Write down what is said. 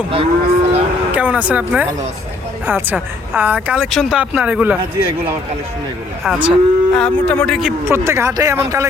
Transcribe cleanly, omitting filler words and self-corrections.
কেমন আছেন আপনি? ভালো আছে। আচ্ছা, কালেকশন তো আপনার এগুলা? হ্যাঁ জি, এগুলো আমার কালেকশন এগুলো। আচ্ছা, মোটামুটি কি প্রত্যেক হাটে এমন কালেকশন?